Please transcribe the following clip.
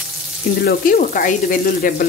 ఇందులోకి ఒక 5 వెల్లుల్లి రెబ్బలు.